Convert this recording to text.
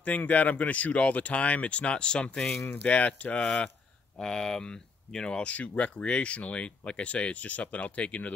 Thing that I'm going to shoot all the time. It's not something that you know, I'll shoot recreationally. Like I say, it's just something I'll take into the